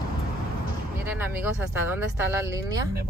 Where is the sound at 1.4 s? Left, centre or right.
Centre.